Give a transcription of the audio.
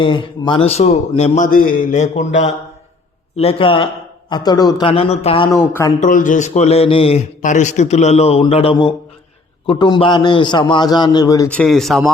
మనసు నెమ్మది లేకుండా, లేక అతడు తనను తాను కంట్రోల్ చేసుకోలేని పరిస్థితులలో ఉండడము, కుటుంబాన్ని సమాజాన్ని విడిచి.